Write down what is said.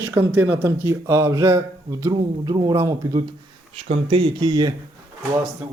Шканти на тамті, а вже в другу раму підуть шканти, які є власне.